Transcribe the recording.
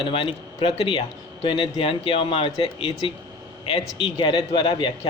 બનવાની પ્રક્રિયા, તો એને ધ્યાન કહેવામાં આવે છે. HE ગેરેટ દ્વારા વ્યાખ્યા.